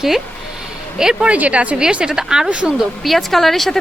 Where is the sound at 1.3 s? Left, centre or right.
Right.